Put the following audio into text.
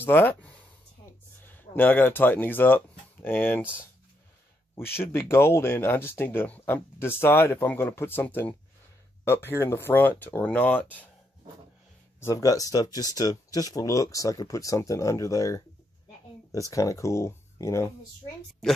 That. Now I got to tighten these up, and we should be golden. I just need to decide if I'm going to put something up here in the front or not, because I've got stuff just for looks. I could put something under there. That's kind of cool, you know.